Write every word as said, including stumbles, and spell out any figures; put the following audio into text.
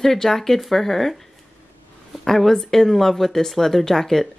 Jacket for her. I was in love with this leather jacket.